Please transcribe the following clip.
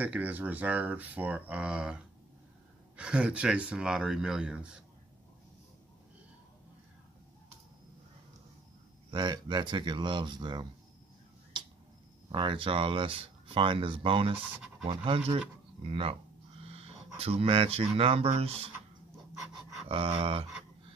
Ticket is reserved for chasing lottery millions. That ticket loves them. All right, y'all, let's find this bonus. 100? No. Two matching numbers.